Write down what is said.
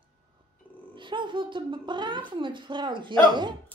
Zoveel te bepraten met vrouwtje, hè?